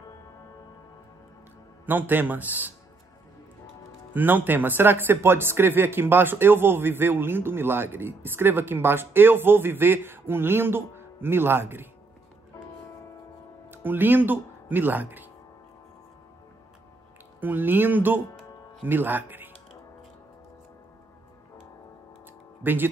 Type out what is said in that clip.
Não temas. Não temas. Será que você pode escrever aqui embaixo? Eu vou viver um lindo milagre. Escreva aqui embaixo. Eu vou viver um lindo milagre. Um lindo milagre. Um lindo milagre. Bendito.